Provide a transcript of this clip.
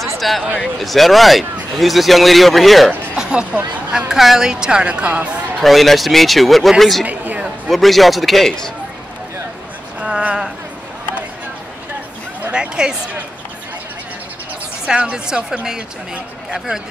Justice.org. Is that right? And who's this young lady over here? Oh, I'm Carly Tartikoff. Carly, nice to meet you. What brings you? What brings you all to the case? Well, that case sounded so familiar to me. I've heard